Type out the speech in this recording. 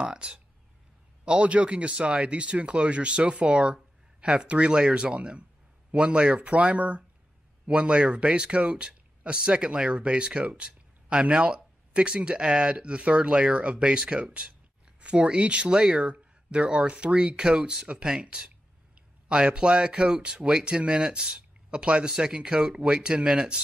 All joking aside, these two enclosures so far have three layers on them. One layer of primer, one layer of base coat, a second layer of base coat. I'm now fixing to add the third layer of base coat. For each layer, there are three coats of paint. I apply a coat, wait 10 minutes, apply the second coat, wait 10 minutes.